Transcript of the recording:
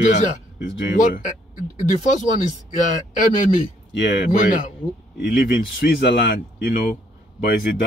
Joshua, He's doing well. The first one is MMA. Yeah, winner. But he live in Switzerland, you know, but he's a